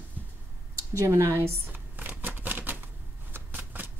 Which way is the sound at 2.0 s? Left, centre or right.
Right.